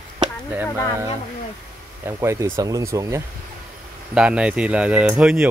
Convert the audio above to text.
Để em đàn nha mọi người. Em quay từ sống lưng xuống nhé. Đàn này thì là hơi nhiều.